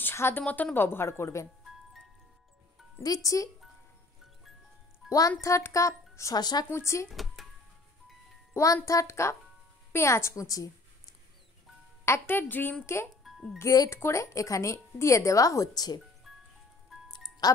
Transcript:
স্বাদ মতন ব্যবহার করবেন। দিচ্ছি 1/3 কাপ শসা কুচি, 1/3 কাপ পেঁয়াজ কুচি। একটা ডিমকে গ্রেট করে এখানে দিয়ে দেওয়া হচ্ছে।